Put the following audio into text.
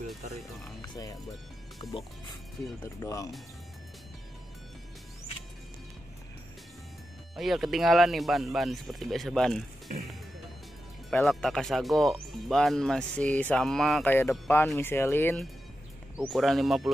Filter yang angsa ya, buat kebok filter doang. Oh iya, ketinggalan nih ban seperti biasa ban. Pelek Takasago, ban masih sama kayak depan, Michelin ukuran